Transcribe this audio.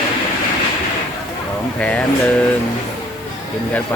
สองแถมหนึ่ง กินกันไป